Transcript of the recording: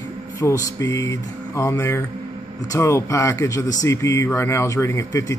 Full speed on there. The total package of the CPU right now is rating at 50.